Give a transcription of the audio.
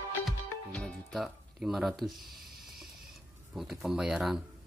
5.500.000 bukti pembayaran.